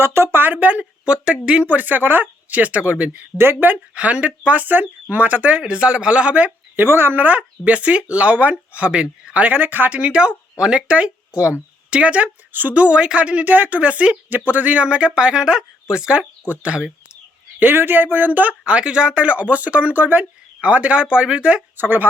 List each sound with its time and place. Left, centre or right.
0.0 s speech: right
0.4 s speech: right
1.6 s speech: right
3.3 s speech: right
3.9 s speech: right
4.4 s speech: right
6.7 s speech: right
10.0 s speech: right
12.5 s speech: right
12.7 s speech: right
14.3 s speech: right
17.6 s speech: right
18.6 s speech: right
21.8 s speech: right